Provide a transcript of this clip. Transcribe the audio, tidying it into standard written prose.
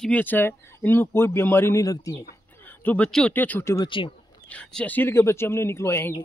भी अच्छा है, इनमें कोई बीमारी नहीं लगती है। जो बच्चे होते हैं छोटे बच्चे, जैसे असील के बच्चे हमने निकलवाए हैं।